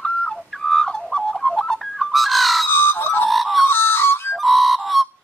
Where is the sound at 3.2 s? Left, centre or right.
Centre.